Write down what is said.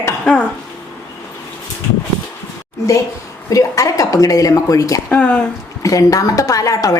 ഇതേ ഒരു അരക്കപ്പും കൂടെ ഇതിൽ നമുക്ക് ഒഴിക്കാം. രണ്ടാമത്തെ പാലാട്ടോ.